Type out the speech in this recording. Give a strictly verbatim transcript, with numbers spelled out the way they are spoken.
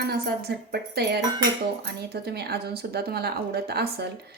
छान असा झटपट तयार होतो आणि इथं तुम्ही अजूनसुद्धा तुम्हाला आवडत असेल.